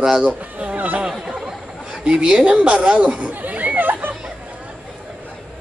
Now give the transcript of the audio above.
Y bien embarrado.